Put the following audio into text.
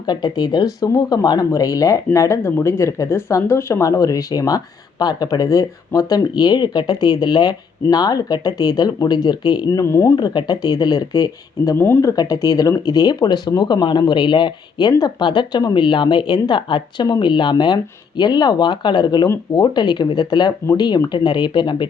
கட்ட தேர்தல் சுமூகமான முறையில் நடந்து முடிஞ்சிருக்கிறது சந்தோஷமான ஒரு விஷயமா பார்க்கப்படுது. மொத்தம் 7 கட்ட தேர்தலில் 4 கட்ட தேர்தல் முடிஞ்சிருக்கு. இன்னும் 3 கட்ட தேர்தல் இருக்குது. இந்த 3 கட்ட தேர்தலும் இதே போல் சுமூகமான முறையில் எந்த பதற்றமும் இல்லாமல், எந்த அச்சமும் இல்லாமல் எல்லா வாக்காளர்களும் ஓட்டளிக்கும் விதத்தில் முடியும்ட்டு நிறைய பேர் நம்பிட்டு.